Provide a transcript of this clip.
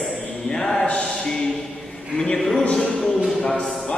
Пьянящий, мне кружит ум, как.